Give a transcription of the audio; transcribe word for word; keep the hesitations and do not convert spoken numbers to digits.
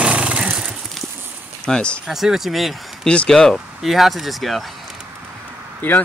Nice. I see what you mean. You just go. You have to just go. You don't.